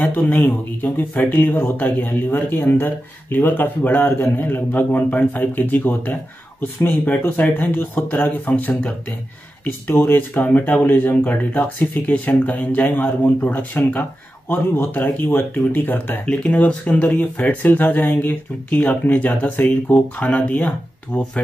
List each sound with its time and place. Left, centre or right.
0.1 s speech: left